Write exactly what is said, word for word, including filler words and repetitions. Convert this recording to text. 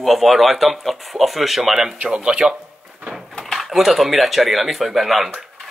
Ruha van rajtam, a, a felső már nem csak a gatya. Mutatom, mire cserélem, itt vagyok benne nálunk.